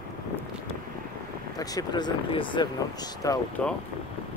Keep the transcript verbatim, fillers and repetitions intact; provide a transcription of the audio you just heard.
Tak się prezentuje z zewnątrz to auto.